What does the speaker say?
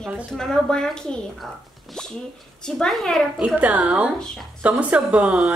Vou tomar meu banho aqui, ó. De banheira. Então, toma o seu banho.